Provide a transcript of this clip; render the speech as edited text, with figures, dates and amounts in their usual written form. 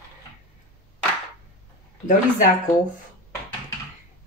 Do lizaków.